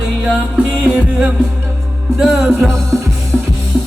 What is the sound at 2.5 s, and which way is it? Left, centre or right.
Music, centre.